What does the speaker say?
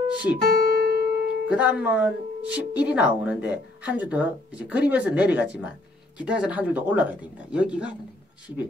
10. 그 다음은 11이 나오는데 한 줄 더 이제 그림에서 내려갔지만 기타에서는 한 줄 더 올라가야 됩니다. 여기가 해당됩니다. 11.